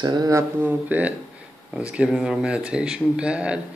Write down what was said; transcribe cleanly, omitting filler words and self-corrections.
Set it up a little bit. I was given a little meditation pad.